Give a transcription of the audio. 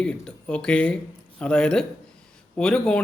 കിട്ടും. ഓക്കെ, അതായത് ഒരു കോൺ.